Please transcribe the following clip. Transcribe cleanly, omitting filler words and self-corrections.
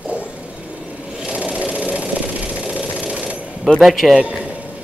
Blbeček.